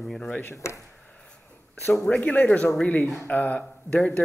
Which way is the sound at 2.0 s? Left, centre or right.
Left.